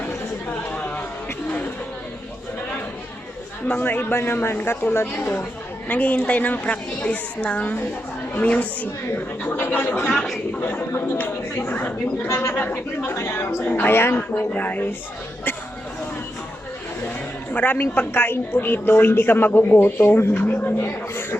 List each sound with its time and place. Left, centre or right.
3.7 s a woman's voice: left
5.9 s a woman's voice: left
9.5 s a woman's voice: left
12.3 s a woman's voice: left
13.1 s a woman's voice: left
13.7 s a woman's voice: left
14.5 s a woman's voice: left
17.5 s a woman's voice: left